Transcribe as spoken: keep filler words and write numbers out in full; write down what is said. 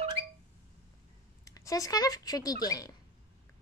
So it's kind of tricky game.